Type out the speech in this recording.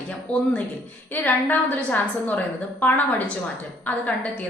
ഒന്നുകിൽ. ഇനി രണ്ടാമതൊരു ചാൻസ് എന്ന് പറയുന്നത് പണം അടിച്ചു മാറ്റം. അത് കണ്ടെത്തിയത്.